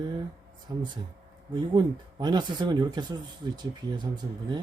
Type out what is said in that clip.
3승. 뭐 이건 마이너스 승은 이렇게 쓸 수도 있지. b의 3승분의.